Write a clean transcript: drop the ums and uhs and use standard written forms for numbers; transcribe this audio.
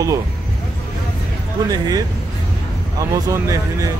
Kolu. Bu nehir Amazon nehrini.